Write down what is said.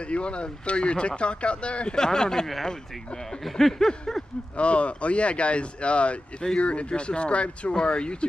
You want to throw your TikTok out there? I don't even have a TikTok. Oh yeah, guys. If you're subscribed to our YouTube